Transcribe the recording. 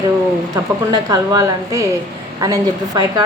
మీరు తప్పకుండా కలవాలంటే అని చెప్పి 5.